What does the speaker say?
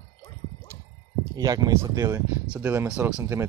І як ми її садили? Садили ми 40 см.